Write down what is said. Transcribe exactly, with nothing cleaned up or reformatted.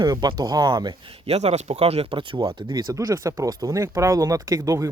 Батогами. Я зараз покажу, як працювати. Дивіться, дуже все просто. Вони, як правило, на таких довгих.